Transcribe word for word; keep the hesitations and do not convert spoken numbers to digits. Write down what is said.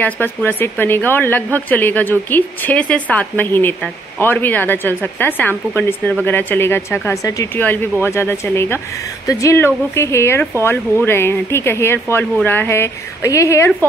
आसपास पूरा सेट बनेगा और लगभग चलेगा जो कि छः से सात महीने तक, और भी ज़्यादा चल सकता है। शैम्पू कंडीशनर वगैरह चलेगा अच्छा खासा, T tree oil भी बहुत ज़्यादा चलेगा। तो जिन लोगों के हेयर फॉल हो रहे हैं, ठीक है, हेयर फॉल हो रहा है, ये हेयर फॉल।